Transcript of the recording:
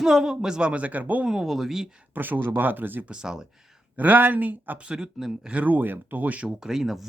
Знову ми з вами закарбовуємо в голові, про що вже багато разів писали. Реальний абсолютним героєм того, що Україна